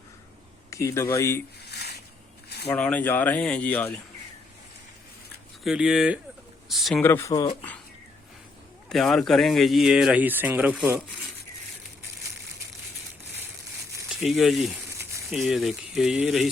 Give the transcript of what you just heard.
की दवाई बनाने जा रहे हैं जी आज। इसके लिए सिंगरफ तैयार करेंगे जी। ये रही सिंगरफ, ठीक है जी। ये देखिए, ये रही।